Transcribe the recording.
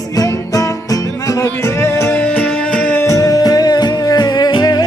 Sienta nada bien.